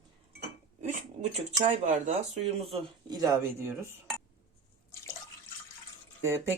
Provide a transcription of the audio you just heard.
3,5 çay bardağı suyumuzu ilave ediyoruz. Pek.